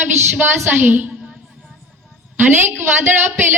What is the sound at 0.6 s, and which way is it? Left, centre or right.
Speech, right.